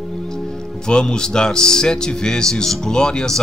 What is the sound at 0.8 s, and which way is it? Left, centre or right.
A man's voice, centre.